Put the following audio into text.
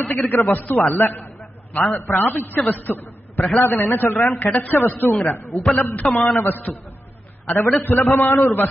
இருக்கிற வஸ்து அல்ல, பிராபிச்ச வஸ்து. பிரகலாதன் என்ன சொல்றான்? கிடைச்ச வஸ்துங்கிறான், உபலப்தமான வஸ்து. அதை விட சுலபமான ஒரு